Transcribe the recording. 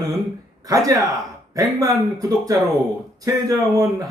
가자! 100만 구독자로 최정원.